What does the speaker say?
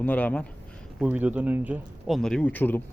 Buna rağmen bu videodan önce onları bir uçurdum.